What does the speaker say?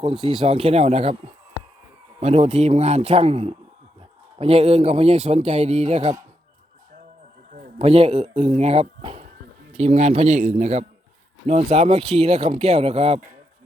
คน42 Channel นะครับ มาดูทีมงานช่างพญายเอิงกับพญายสนใจดีนะครับพญายอึงนะครับ ทีมงานพญายอึงนะครับนนสามัคคีและคำแก้วนะครับ